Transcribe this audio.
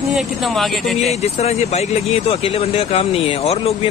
नहीं है कितना आगे तुम ये जिस तरह से बाइक लगी है तो अकेले बंदे का काम नहीं है, और लोग भी।